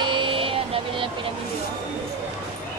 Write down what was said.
Ang dami nilang pinamili, oh.